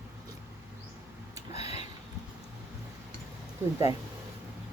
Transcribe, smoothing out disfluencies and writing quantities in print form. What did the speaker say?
ชื่นใจ